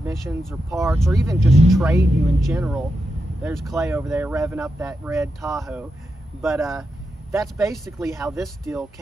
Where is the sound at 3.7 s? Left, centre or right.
Centre.